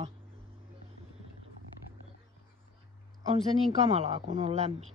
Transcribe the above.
On se niin kamalaa, kun on lämmin.